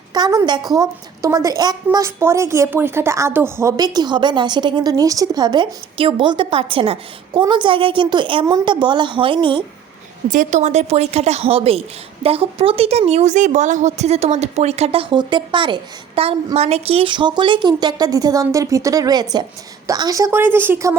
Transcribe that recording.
কারণ দেখো, তোমাদের এক মাস পরে গিয়ে পরীক্ষাটা আদৌ হবে কি হবে না সেটা কিন্তু নিশ্চিতভাবে কেউ বলতে পারছে না। কোনো জায়গায় কিন্তু এমনটা বলা হয়নি যে তোমাদের পরীক্ষাটা হবেই। দেখো, প্রতিটা নিউজেই বলা হচ্ছে যে তোমাদের পরীক্ষাটা হতে পারে। তার মানে কি, সকলেই কিন্তু একটা দ্বিধাদ্বন্দ্বের ভিতরে রয়েছে। তো আশা করি যে শিক্ষা